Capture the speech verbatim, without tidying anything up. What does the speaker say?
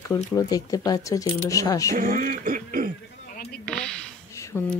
গুলো দেখতে পাচ্ছ, যেগুলো শাসন সুন্দর।